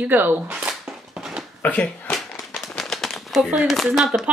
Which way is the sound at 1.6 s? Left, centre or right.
Left.